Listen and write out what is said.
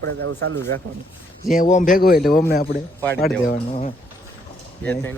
આપણે તો આવું ચાલુ જ રાખવાનું. જ્યાં ઓમ ભેગો હોય એટલે ઓમને આપણે પાડી દેવાનું. બે ત્રણ.